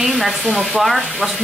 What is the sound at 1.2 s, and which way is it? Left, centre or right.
Speech, centre.